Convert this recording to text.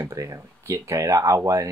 Siempre caerá agua en